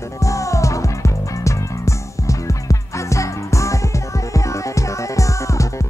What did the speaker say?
Oh. I said, I.